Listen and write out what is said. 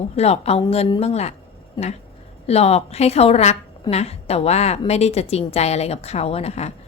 หลอกเอาเงินบ้างละนะ หลอกให้เขารักนะ แต่ว่าไม่ได้จะจริงใจอะไรกับเขาอะนะคะ